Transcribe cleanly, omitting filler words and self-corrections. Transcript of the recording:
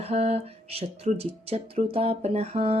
ಶತ್ರುಜಿಚ್ಚತ್ರುತಾಪನಃ.